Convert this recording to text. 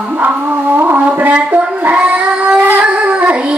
អរព្រះគុណអើយ។